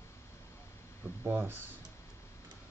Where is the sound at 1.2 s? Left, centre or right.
Right.